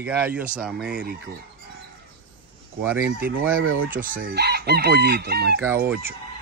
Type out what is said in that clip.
Gallos Américo. 4986. Un pollito, marca 8.